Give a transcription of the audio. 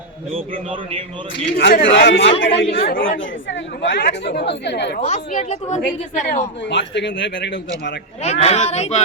ಒಬ್ರು 100, ನೀವು 100. ಬಾಕ್ಸ್ ತಗೊಂಡ್ರೆ ಬೇರೆ ಕಡೆ ಹೋಗ್ತಾರೆ ಮಾರಕ್ಕೆ. ರೈತ.